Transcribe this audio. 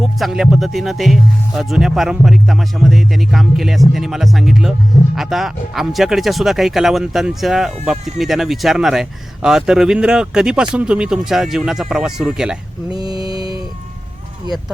खूप चांगल्या पद्धतीनं ते जुन्या पारंपरिक तमाशामध्ये त्यांनी काम केले असं त्यांनी मला सांगितलं. आता आमच्याकडच्या सुद्धा काही कलावंतांच्या बाबतीत मी त्यांना विचारणार आहे. तर रवींद्र, कधीपासून तुम्ही तुमच्या जीवनाचा प्रवास सुरू केला आहे? मी इयत्ता.